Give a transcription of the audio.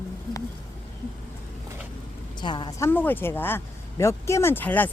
자, 삽목을 제가 몇 개만 잘라서.